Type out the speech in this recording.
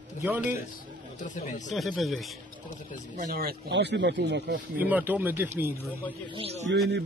Djali 35. 35 vjeç. 35 vjeç. A është i martuar, ka fëmijë? I martuar me dy fëmijë. Ju jeni.